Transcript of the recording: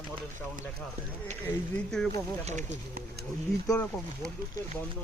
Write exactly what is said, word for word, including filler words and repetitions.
Model town লেখা আছে না? এই ভিতরে কবর, ভিতরে কবর। বন্ধুত্বের বন্ধন।